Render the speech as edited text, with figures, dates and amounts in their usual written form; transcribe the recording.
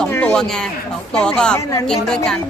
องตัวไงสองตัวก็กินด้วยกัน